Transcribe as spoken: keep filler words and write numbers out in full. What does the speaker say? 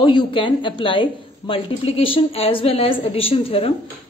You can apply multiplication as well as addition theorem.